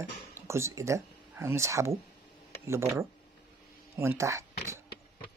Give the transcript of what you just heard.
الجزء ده هنسحبه لبره ومن تحت.